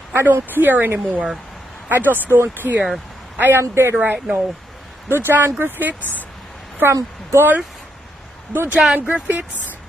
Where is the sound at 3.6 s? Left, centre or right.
Right.